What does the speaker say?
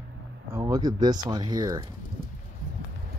Oh, look at this one here.